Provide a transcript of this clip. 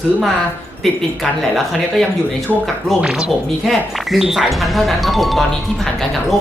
ซื้อมาติดกันแหละแล้วคราวนี้ก็ยังอยู่ในช่วงกักโรคอยู่ครับผมมีแค่1สายพันธุ์เท่านั้นครับผมตอนนี้ที่ผ่านการกักโรค